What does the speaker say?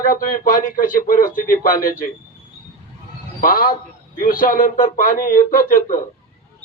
बघा तुम्ही पाणी कशी परिस्थिती पाण्याची. 5 दिवसानंतर पाणी येतच येतं.